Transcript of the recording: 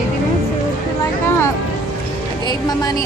Like that. I gave my money.